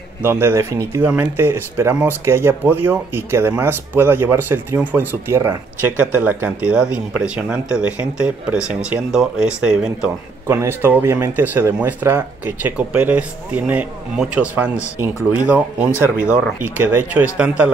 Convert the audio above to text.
Donde definitivamente esperamos que haya podio y que además pueda llevarse el triunfo en su tierra. Chécate la cantidad impresionante de gente presenciando este evento. Con esto obviamente se demuestra que Checo Pérez tiene muchos fans, incluido un servidor, y que de hecho es tanta la